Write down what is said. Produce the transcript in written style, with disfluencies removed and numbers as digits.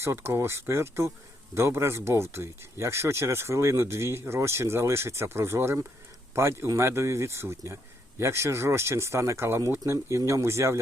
Спирту добре збовтують. Якщо через хвилину-дві розчин залишиться прозорим, падь у медові відсутня. Якщо ж розчин стане каламутним і в ньому з'являться